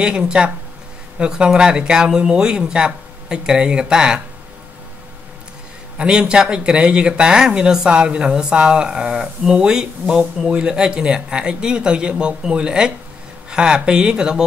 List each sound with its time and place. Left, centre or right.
0.0 s speech: centre
5.9 s speech: centre